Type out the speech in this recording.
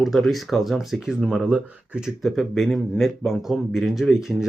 Burada risk alacağım. 8 numaralı Küçüktepe benim net bankom birinci ve ikinci.